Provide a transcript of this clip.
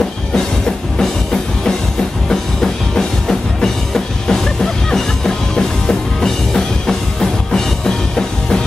(no speech)